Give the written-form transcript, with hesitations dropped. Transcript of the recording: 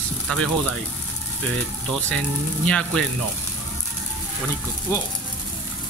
食べ放題、1200円のお肉を。